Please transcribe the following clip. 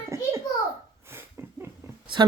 People.